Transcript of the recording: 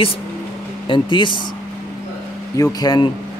This and this you can.